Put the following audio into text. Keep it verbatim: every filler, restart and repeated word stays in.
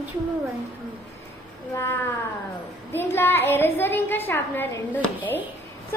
Wow, దీంట్లో eraser ఇంకా sharpener రెండు ఉంటాయి. సో.